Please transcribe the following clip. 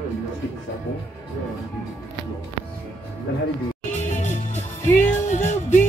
Fixa på. Den här idén. Feel the beat.